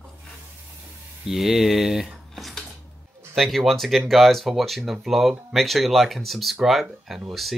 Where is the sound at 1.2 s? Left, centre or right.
Centre.